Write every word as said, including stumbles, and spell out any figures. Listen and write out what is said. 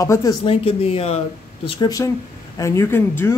I'll put this link in the uh, description, and you can do